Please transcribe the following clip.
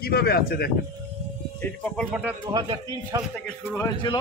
কিভাবে আছে দেখেন। এই প্রকল্পটা 2003 সাল থেকে শুরু হয়েছিল।